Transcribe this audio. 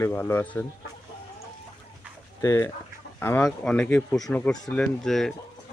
ভালো আছেন। তে আমাকে অনেকেই প্রশ্ন করছিলেন যে